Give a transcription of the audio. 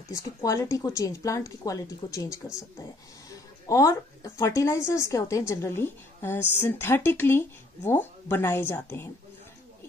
इसकी क्वालिटी को change, plant की क्वालिटी को चेंज कर सकता है। और फर्टिलाइजर्स क्या होते हैं, जनरली सिंथेटिकली वो बनाए जाते हैं।